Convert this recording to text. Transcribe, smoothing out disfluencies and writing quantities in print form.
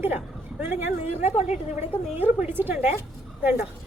എന്നിട്ട് ഞാൻ നീറിനെ കൊണ്ടിട്ടത് ഇവിടെയൊക്കെ നീറ് പിടിച്ചിട്ടുണ്ടേ. ഇതുണ്ടോ?